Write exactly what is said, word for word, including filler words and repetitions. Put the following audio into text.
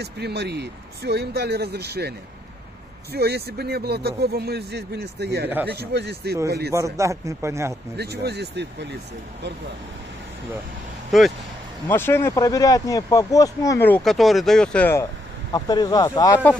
Примарии. Все, им дали разрешение. Все, если бы не было Да. такого, мы здесь бы не стояли. Ясно. Для чего здесь стоит То есть полиция? Бардак непонятный. Для чего здесь стоит полиция? Бардак. Да. То есть машины проверять не по госномеру, который дается авторизация, а по